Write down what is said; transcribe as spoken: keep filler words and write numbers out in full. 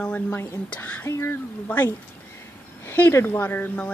My entire life. Hated watermelon.